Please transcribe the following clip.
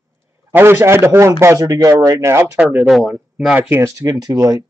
I wish I had the horn buzzer to go right now. I'll turn it on. No, I can't. It's getting too late.